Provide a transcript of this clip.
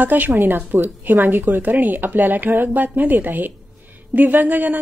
आकाशवाणी नागपूर, हेमांगी कुलकर्णी आपल्याला ठळक बातम्या देत आहे. दिव्यांगजनांच्या.